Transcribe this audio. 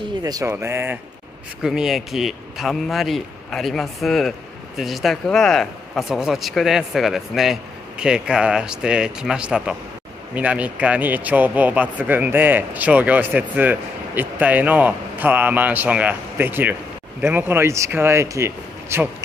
いでしょうね。含み益たんまりあります。で、自宅は、そこそこ築年数がですね経過してきましたと。南側に眺望抜群で商業施設一体のタワーマンションができる。でもこの市川駅直